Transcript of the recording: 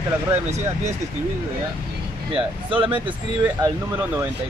La carrera de medicina tienes que escribir, ¿ya? Mira, solamente escribe al número 94.